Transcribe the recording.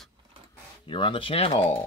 Here on the channel.